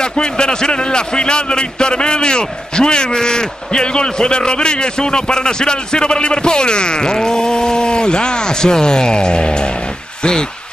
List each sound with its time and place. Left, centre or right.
0.0 s a man's voice: left